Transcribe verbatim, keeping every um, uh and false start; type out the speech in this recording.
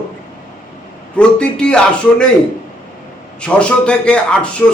প্রতিটি আসনেই ছশো থেকে আটশো।